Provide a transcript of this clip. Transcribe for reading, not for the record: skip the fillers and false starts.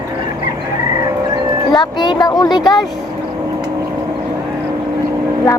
Tilapia na uli, guys.